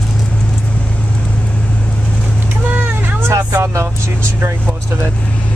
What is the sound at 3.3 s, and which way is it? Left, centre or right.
Speech, right.